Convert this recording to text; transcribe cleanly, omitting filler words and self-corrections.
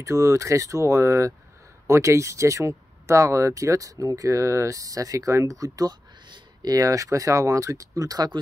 Plutôt 13 tours en qualification par pilote, donc ça fait quand même beaucoup de tours. Et je préfère avoir un truc ultra